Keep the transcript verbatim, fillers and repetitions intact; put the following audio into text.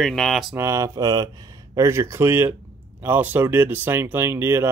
Very nice knife. Uh, there's your clip. I also did the same thing, did.